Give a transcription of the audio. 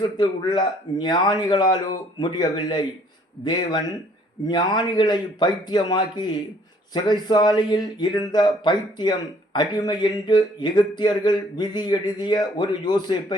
உள்ள ஞானிகளாலோ முடியவில்லை. தேவன் ஞானிகளை பைத்தியமாக்கி சிறைசாலையில் இருந்த பைத்தியம் அடிமை என்று எகிப்தியர்கள் விதி எழுதிய ஒரு யோசேப்பை.